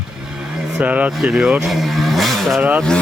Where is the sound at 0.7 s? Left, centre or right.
Centre.